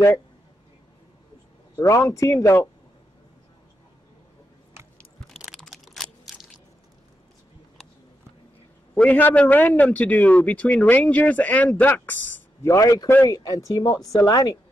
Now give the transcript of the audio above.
There. Wrong team, though. We have a random to do between Rangers and Ducks. Jari Kurri and Teemu Selanne.